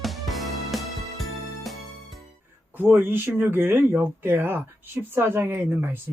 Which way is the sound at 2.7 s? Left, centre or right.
Right.